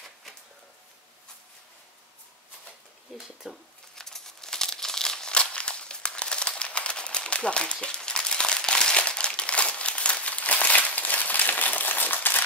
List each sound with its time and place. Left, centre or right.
3.1 s speech: centre
3.9 s crumpling: centre; by 12.4 s left